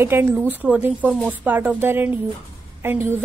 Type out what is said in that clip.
And loose clothing for most part of their and use.